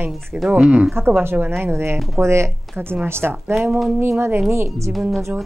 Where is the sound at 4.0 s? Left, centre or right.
Right.